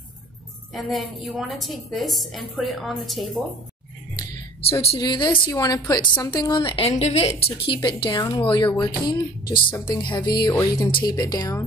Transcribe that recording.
And then you want to take this and put it on the table. So to do this, you want to put something on the end of it to keep it down while you're working, just something heavy, or you can tape it down.